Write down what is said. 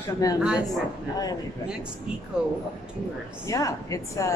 Recommend this. Highly recommend. Mexico Tours. Yeah, it's.